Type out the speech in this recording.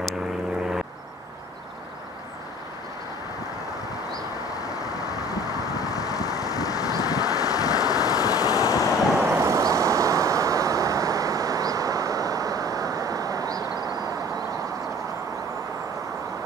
(no speech)